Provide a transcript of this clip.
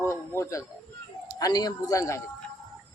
पोहोचत. हा नियम बुद्धांनी सांगितला.